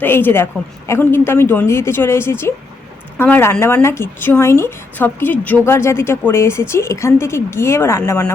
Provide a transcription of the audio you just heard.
তো এই যে দেখো, এখন কিন্তু আমি ডন্ডি দিতে চলে এসেছি। আমার রান্নাবান্না কিচ্ছু হয়নি, সব কিছু জোগাড় জাতিটা করে এসেছি। এখান থেকে গিয়ে এবার রান্নাবান্না।